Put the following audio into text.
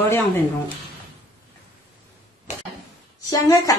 2分钟。掀开看。